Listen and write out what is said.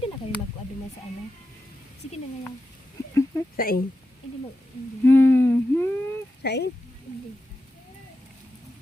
Hindi na kami magkuha duman sa ano. Sige na ngayon. Sain? Hindi mo, hindi. Sain? Hindi.